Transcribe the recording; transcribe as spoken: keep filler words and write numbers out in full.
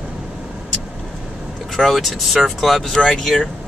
The Croatan Surf Club is right here.